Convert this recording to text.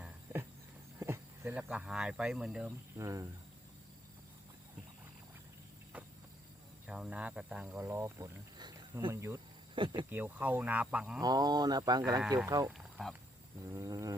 เสร็จแล้วก็หายไปเหมือนเดิม ชาวนาก็ต่างก็รอฝน หื้อมันหยุด จะเกี่ยวข้าวนาปัง อ๋อ นาปังก่ำลังเกี่ยวข้าว ครับ